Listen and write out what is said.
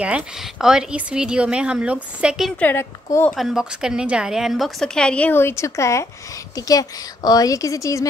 है और इस वीडियो में हम लोग सेकंड प्रोडक्ट को अनबॉक्स करने जा रहे हैं। अनबॉक्स तो खैर ये हो ही चुका है, ठीक है। और ये किसी चीज़ में।